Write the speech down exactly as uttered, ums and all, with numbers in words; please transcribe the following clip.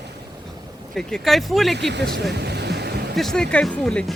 Які кайфуліки пішли. Пішли кайфуліки.